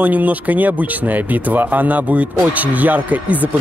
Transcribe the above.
Немножко необычная битва, она будет очень яркой и запоминающейся.